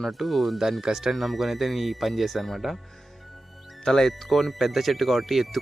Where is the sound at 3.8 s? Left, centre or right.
Centre.